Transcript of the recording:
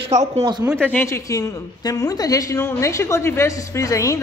Calconso. Tem muita gente que não, nem chegou de ver esses freezer ainda.